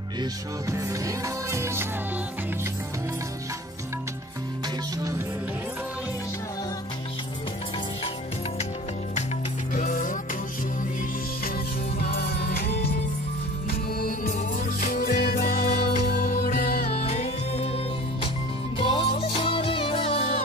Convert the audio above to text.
এসো হে বৈশাখ, এসো এসো, এসো হে বৈশাখ, এসো।